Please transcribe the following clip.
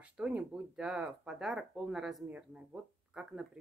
что-нибудь, да, в подарок полноразмерное. Вот как, например,